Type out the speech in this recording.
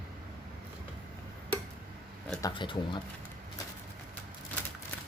ตักใส่ถุงครับ